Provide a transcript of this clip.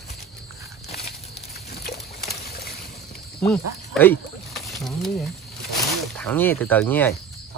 Ừ. Ê. Thẳng nha, từ từ nha.